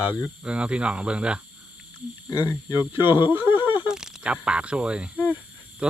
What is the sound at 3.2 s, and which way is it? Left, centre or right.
Speech, right.